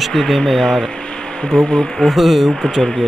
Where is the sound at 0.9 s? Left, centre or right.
Left.